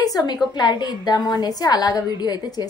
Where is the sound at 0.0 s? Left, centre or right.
Left.